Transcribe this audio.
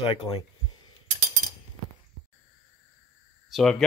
Cycling. So I've got